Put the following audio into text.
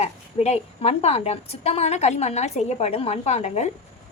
விடை மண்பாண்டம். சுத்தமான களிமண்ணால் செய்யப்படும் மண்பாண்டங்கள்.